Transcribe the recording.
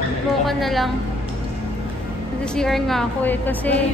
Mocha na lang. Nasa CR nga ako eh kasi.